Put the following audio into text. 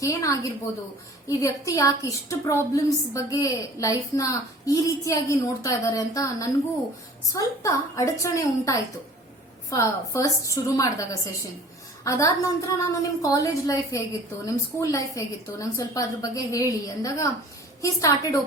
ಏನಾಗಿರ್ಬೋದು, ಈ ವ್ಯಕ್ತಿ ಯಾಕೆ ಇಷ್ಟು ಪ್ರಾಬ್ಲಮ್ಸ್ ಬಗ್ಗೆ ಲೈಫ್ನ ಈ ರೀತಿಯಾಗಿ ನೋಡ್ತಾ ಇದ್ದಾರೆ ಅಂತ ನನಗೂ ಸ್ವಲ್ಪ ಅಡಚಣೆ ಉಂಟಾಯ್ತು ಫಸ್ಟ್ ಶುರು ಮಾಡಿದಾಗ ಸೆಷನ್. ಅದಾದ ನಂತರ ನಾನು ನಿಮ್ ಕಾಲೇಜ್ ಲೈಫ್ ಹೇಗಿತ್ತು, ನಿಮ್ ಸ್ಕೂಲ್ ಲೈಫ್ ಹೇಗಿತ್ತು, ನಂಗೆ ಸ್ವಲ್ಪ ಅದ್ರ ಬಗ್ಗೆ ಹೇಳಿ ಅಂದಾಗ he started.